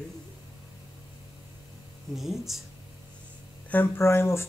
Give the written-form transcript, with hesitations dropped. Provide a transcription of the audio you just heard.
Need m prime of.